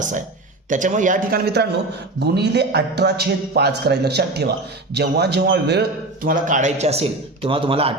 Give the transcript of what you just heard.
असं आहे. त्याच्यामुळे या ठिकाणी मित्रांनो, गुणिले 18/5 करायचं. लक्षात ठेवा, जेव्हा जेव्हा वेळ तुम्हाला काढायची असेल तेव्हा तुम्हाला.